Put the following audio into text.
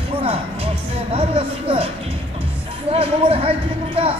コーナー、そしてナルが続く。さあ、ここで入ってくるか。